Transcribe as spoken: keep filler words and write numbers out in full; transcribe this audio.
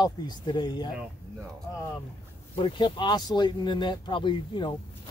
Southeast today yet. No. No. Um, but it kept oscillating in that probably, you know,